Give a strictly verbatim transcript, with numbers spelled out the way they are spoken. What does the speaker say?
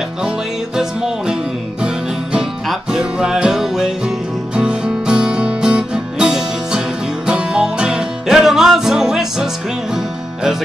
Late this morning, burning up the railway. In the distant hear the morning, hear the lonesome whistle scream as the